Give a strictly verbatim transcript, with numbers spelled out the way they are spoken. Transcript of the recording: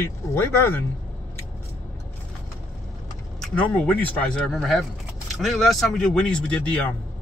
Way better than normal Wendy's fries that I remember having. I think the last time we did Wendy's, we did the um.